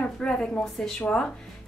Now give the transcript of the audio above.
Un peu avec mon séchoir.